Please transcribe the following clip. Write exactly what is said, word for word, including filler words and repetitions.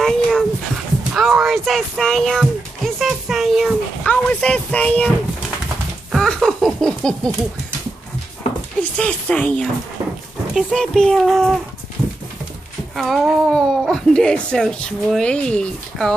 Sam? Oh, is that Sam? Is that Sam? Oh, is that Sam? Oh, is that Sam? Is that Bella? Oh, that's so sweet. Oh.